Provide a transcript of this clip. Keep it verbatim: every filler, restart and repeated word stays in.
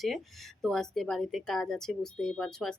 তো আজকে বাড়িতে কাজ আছে, বুঝতেই পারছো। আজকে।